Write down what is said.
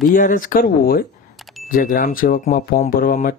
BRS કરવું હોય, જે ગ્રામ સેવકમાં ફોર્મ ભરવા માટે.